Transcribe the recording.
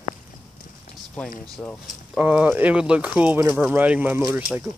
Explain yourself. It would look cool whenever I'm riding my motorcycle.